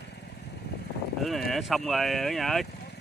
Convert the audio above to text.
Thứ này xong rồi cả nhà ơi.